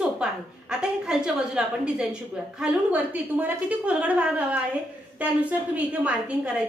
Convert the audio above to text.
सोपं आहे. आता हे खालच्या बाजूला आपण डिझाईन शिकूया. खालून वरती तुम्हाला किती खोलगट भाग हवा आहे त्यानुसार तुम्ही इथे मार्किंग करायची.